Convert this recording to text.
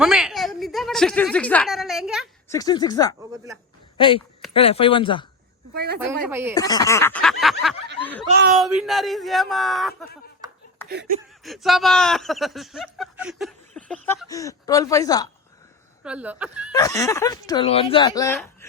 Mummy, 16 6. ಹೆಂಗೆ? 16 6. ಹೋಗೋದಿಲ್ಲ. ಹೇಯ್, ಹೇಳೆ, 5 1. 5. Oh, winner is Hema. Sabash. 12 5. 12. 12 1 ಅಲ್ಲ.